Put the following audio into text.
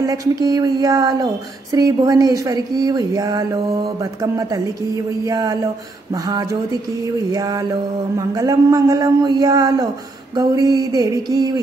లక్ష్మికి ఉయ్యాలో, శ్రీ భువనేశ్వరికి ఉయ్యాలో, బతుకమ్మ తల్లికి ఉయ్యాలో, మహాజ్యోతికి ఉయ్యాలో, మంగళం మంగళం ఉయ్యాలో, గౌరీదేవికి.